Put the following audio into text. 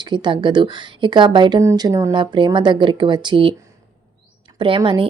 తగ్గదు. ఇక బయట నుంచి ఉన్న ప్రేమ దగ్గరికి వచ్చి ప్రేమని.